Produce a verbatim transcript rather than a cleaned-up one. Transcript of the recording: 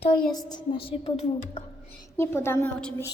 To jest nasze podwórko. Nie podamy oczywiście.